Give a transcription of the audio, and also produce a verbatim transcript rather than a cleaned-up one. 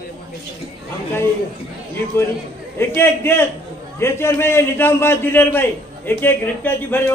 हम काही ही कोणी एक एक देश देशेर में निजामाबाद जिल्हेर में एक एक रुपयाची भरे.